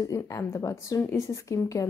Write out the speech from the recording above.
In Ahmedabad. Student, इस scheme के